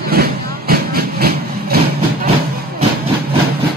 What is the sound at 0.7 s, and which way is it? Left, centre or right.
Train, right.